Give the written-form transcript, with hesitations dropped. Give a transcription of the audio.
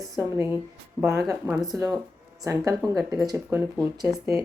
స్వామిని బాగా మనసులో సంకల్పం గట్టిగా చెప్పుకొని పూజ చేస్తే.